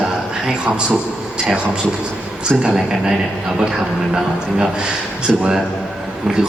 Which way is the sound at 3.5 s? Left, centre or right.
Centre.